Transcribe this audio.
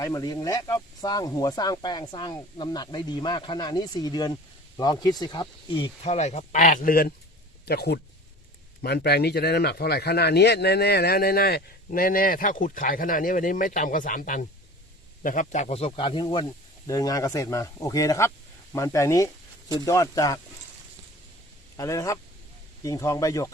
มาเลี้ยงและก็สร้างหัวสร้างแป้งสร้างน้ำหนักได้ดีมากขณะนี้ 4 เดือนลองคิดสิครับ อีกเท่าไหร่ครับ 8 เดือน จะขุด มันแปลงนี้จะได้น้ำหนักเท่าไหร่ขนาดนี้แน่ๆแล้วแน่ๆแน่ๆถ้าขุดขายขนาดนี้วันนี้ไม่ต่ำกว่า 3 ตัน นะครับ จากประสบการณ์ที่อ้วนเดินงานเกษตรมาโอเคนะครับ มันแปลงนี้สุดยอดจาก อะไรนะครับ กิ่งทองใบหยก